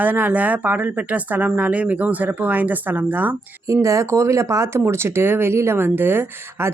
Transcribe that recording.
அதனால் பாடல் பெற்ற ஸ்தலம்னாலே மிகவும் சிறப்பு வாய்ந்த ஸ்தலம் தான். இந்த கோவிலை பார்த்து முடிச்சுட்டு வெளியில் வந்து.